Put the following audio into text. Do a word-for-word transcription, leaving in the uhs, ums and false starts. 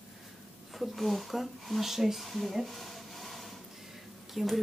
Футболка на шесть лет. Такие брюки.